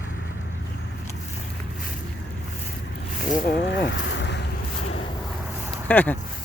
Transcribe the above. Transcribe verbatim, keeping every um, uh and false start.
โอ้โห.